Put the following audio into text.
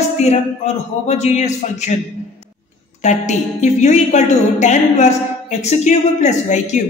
Theorem on homogeneous function. 30. If u equal to tan inverse x cube plus y cube.